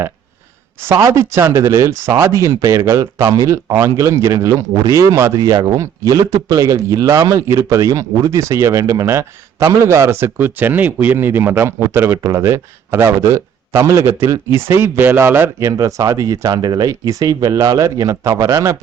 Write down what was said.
சாதி சான்றிதழில் சாதியின் பெயர்கள் தமிழ், ஆங்கிலம் இரண்டிலும் ஒரே மாதிரியாகவும் எழுத்துப்பிழைகள் இல்லாமல் இருப்பதையும் உறுதி செய்ய வேண்டும் என தமிழக அரசுக்கு சென்னை உயர்நீதிமன்றம் உத்தரவிட்டுள்ளது. அதாவது தமிழகத்தில் இசை வேளாளர் என்ற சாதிய சான்றிதழை இசை வெள்ளாளர் என தவறான